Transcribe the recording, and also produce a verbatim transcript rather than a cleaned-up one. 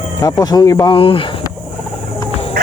Tapos yung ibang.